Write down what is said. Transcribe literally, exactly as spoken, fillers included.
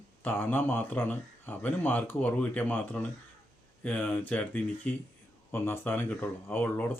താന്നാ മാത്രമാണ്, അവന് മാർക്ക് കുറവ് കിട്ടിയാൽ മാത്രമാണ് ചേട്ടത്തി എനിക്ക് ഒന്നാം സ്ഥാനം കിട്ടുള്ളൂ. ആ ഉള്ളോടെ.